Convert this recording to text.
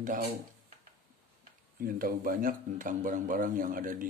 Tahu banyak tentang barang-barang yang ada di